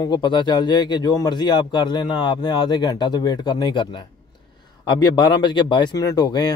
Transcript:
को पता चल जाए कि जो मर्ज़ी आप कर लेना, आपने आधे घंटा तो वेट करना ही करना है। अब ये 12:22 हो गए हैं।